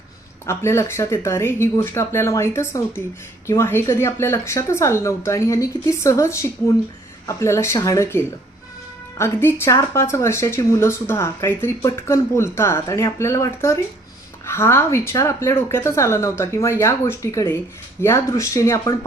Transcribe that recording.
आपल्या लक्षात येतं, अरे, ही गोष्ट आपल्याला माहीतच नव्हती किंवा हे कधी आपल्या लक्षातच आलं नव्हतं आणि ह्यांनी किती सहज शिकवून आपल्याला शहाणं केलं. अगदी 4-5 वर्षाची मुलंसुद्धा काहीतरी पटकन बोलतात आणि आपल्याला वाटतं, अरे, हा विचार आपल्या डोक्यातच आला नव्हता किंवा या गोष्टीकडे या दृष्टीने आपण.